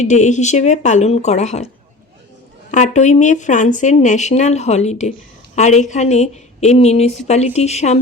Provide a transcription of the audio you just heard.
Day হিসেবে পালন করা হয়। 8ই মে ফ্রান্সের ন্যাশনাল হলিডে। আর এখানে এই মিউনিসিপ্যালিটির সামনে।